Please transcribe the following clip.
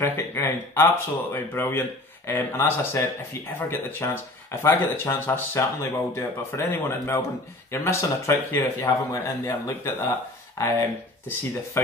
Cricket Ground. Absolutely brilliant. And as I said, if you ever get the chance, if I get the chance, I certainly will do it. But for anyone in Melbourne, you're missing a trick here if you haven't went in there and looked at that to see the